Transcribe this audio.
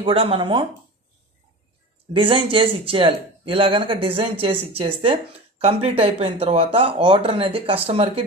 కూడా మనము డిజైన్ చేసి ఇచ్చేయాలి. ఇలా కనుక డిజైన్ చేసి ఇచ్చేస్తే కంప్లీట్ అయిపోయిన తర్వాత ఆర్డర్ అనేది కస్టమర్కి.